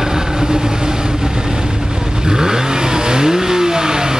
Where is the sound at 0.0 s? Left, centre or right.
Centre.